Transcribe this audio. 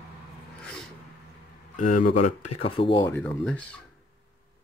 I've got to pick off the warning on this.